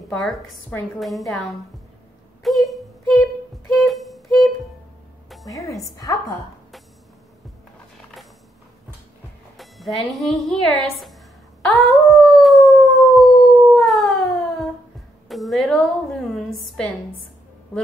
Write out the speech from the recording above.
Bark sprinkling down. Peep, peep, peep, peep. Where is Papa? Then he hears, oh! Little Loon spins.